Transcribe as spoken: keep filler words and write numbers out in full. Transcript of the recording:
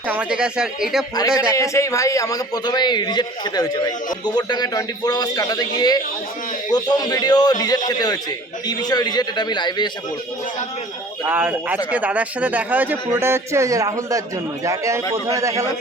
আমার জায়গায় স্যার এইটা পুরোটা আর এখানে দেখা। এসেই ভাই আমাকে প্রথমেই রিজেক্ট খেতে হয়েছে ভাই। গোবরডাঙ্গা twenty four hours কাটাতে গিয়ে প্রথম ভিডিও রিজেক্ট খেতে হয়েছে। কি বিষয়ে রিজেক্ট, এটা আমি লাইভে এসে বলবো। আর আজকে দাদার সাথে দেখা হয়েছে পুরোটা হচ্ছে ওই যে রাহুল দার জন্য, যাকে আমি প্রথমে দেখালাম।